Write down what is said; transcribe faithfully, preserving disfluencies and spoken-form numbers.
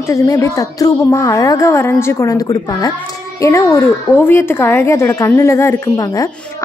பார்த்ததுமே அப்படியே தத்ரூபமாக அழகாக வரைஞ்சி கொண்டு வந்து கொடுப்பாங்க. ஏன்னா ஒரு ஓவியத்துக்கு அழகே அதோட கண்ணில் தான் இருக்கும்பாங்க.